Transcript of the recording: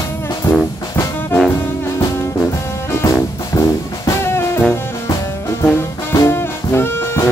(no speech)